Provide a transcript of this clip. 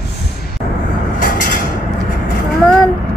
Mom.